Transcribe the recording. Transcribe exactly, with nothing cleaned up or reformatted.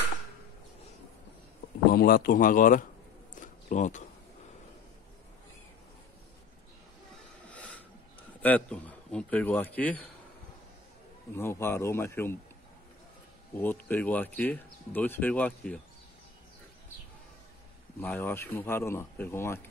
Vamos lá, turma, agora. Pronto. É, turma, um pegou aqui. Não varou, mas foi um... O outro pegou aqui. Dois pegou aqui, ó. Mas eu acho que não varou não. Pegou um aqui.